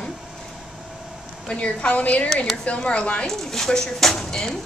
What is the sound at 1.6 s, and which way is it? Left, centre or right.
A woman's voice, left.